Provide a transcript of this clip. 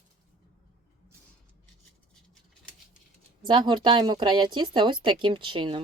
Загортаємо края тіста ось таким чином.